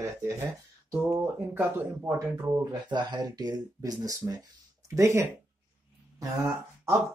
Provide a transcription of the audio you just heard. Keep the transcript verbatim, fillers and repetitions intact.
रहते हैं, तो इनका तो इम्पोर्टेंट रोल रहता है रिटेल बिजनेस में। देखिए, अब।